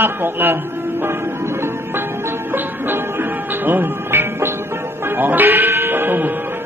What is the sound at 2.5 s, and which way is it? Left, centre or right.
Music, right.